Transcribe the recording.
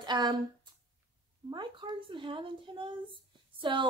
My car doesn't have antennas, so